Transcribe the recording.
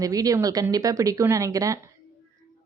இந்த வீடியோ உங்களுக்கு கண்டிப்பாக பிடிக்கும்னு நினைக்கிறேன்.